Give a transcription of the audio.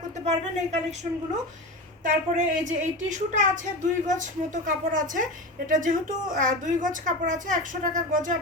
করতে পারবেন এই কালেকশনগুলো। তারপরে এই যে এই টিস্যুটা আছে, 2 গজ মতো কাপড় আছে। এটা যেহেতু 2 গজ কাপড় আছে, 100 টাকা গজে।